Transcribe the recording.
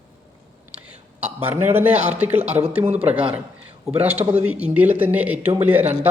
ഭരണഘടന ആർട്ടിക്കിൾ 63 പ്രകാരം ഉപരാഷ്ട്രപദവി ഇന്ത്യയിലെ തന്നെ ഏറ്റവും വലിയ രണ്ടാം